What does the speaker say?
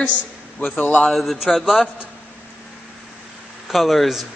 With a lot of the tread left. Color is